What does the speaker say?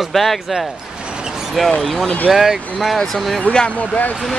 Those bags at? Yo, you want a bag? We might have some in. We got more bags in there.